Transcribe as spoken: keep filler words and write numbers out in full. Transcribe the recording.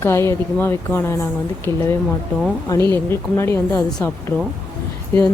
காய் அதிகமாக வைக்கும், ஆனால் நாங்கள் வந்து கிள்ளவே மாட்டோம். அணில் எங்களுக்கு முன்னாடி வந்து அது சாப்பிட்ரும். இது வந்து.